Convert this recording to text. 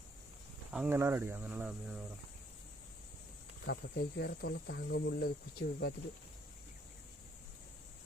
அங்கே நேரம் அடி, அங்கே நல்லா மீன் வரும். கப்ப கைக்கு வேற தொல்லை தாங்க முடியல. குச்சி போய் பார்த்துட்டு.